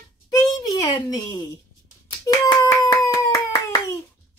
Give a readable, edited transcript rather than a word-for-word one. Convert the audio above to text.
Baby and Me. Yay!